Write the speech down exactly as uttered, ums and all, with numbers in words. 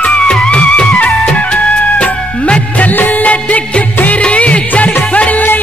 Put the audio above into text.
मैं थल्ले डिग फिरी जड़ फड़।